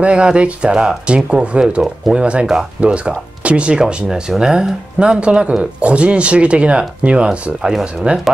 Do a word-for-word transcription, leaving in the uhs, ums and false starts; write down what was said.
れができたら人口増えると思いませんか？どうですか？厳しいかもしれないですよね。なんとなく個人主義的なニュアンスありますよね。